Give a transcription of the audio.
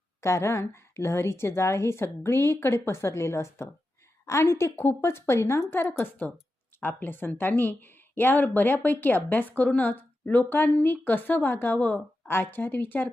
कारण लहरीचे जाळ हे सगळीकडे पसरलेलं असतं आणि ते खूपच परिणामकारक असतं. आपल्या संतांनी यावर बऱ्यापैकी अभ्यास करूनच लोकांनी कसं वागावं, आचारविचार.